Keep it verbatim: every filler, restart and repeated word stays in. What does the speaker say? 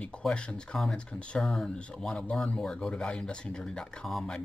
Any questions, comments, concerns, want to learn more, go to value investing journey dot com. My